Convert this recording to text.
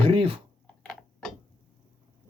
Гриф.